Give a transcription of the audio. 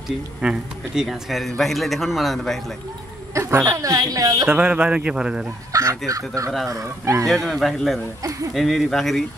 कति घाँस खाएर बाहिरलाई देखाउनु मलाई अन्त बाहिरलाई। तपाईँको बाहिर के फरक छ र? त्यो त बराबर हो। त्यो बाहिरलाई ए मेरी बाख्री।